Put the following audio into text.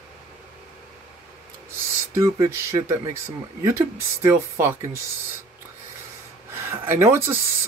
Stupid shit that makes some YouTube still fucking. I know it's a.